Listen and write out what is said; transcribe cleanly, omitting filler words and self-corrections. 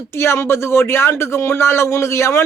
150 கோடி ஆண்டுக்கு முன்னால் உனக்கு எவன்?